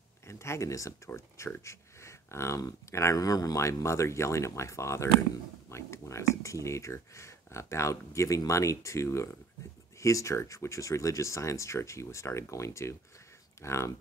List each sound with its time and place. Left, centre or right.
0.3 s speech: left